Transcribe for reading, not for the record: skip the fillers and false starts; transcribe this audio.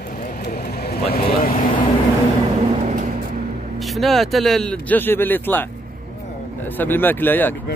تبارك الله. شفنا حتى الدجاج اللي طلع ساب الماكلة ياك.